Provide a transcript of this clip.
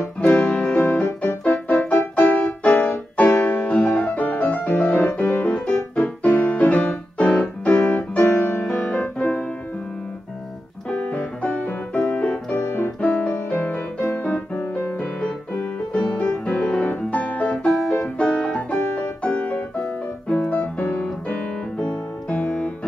(no speech)